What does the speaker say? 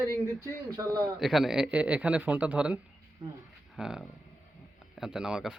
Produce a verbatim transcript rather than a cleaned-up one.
Ring দিচ্ছি ইনশাল্লাহ। এখানে এ- এ- এখানে ফোনটা ধরেন। হ্যাঁ। হ্যাঁ, দেন আমার কাছে।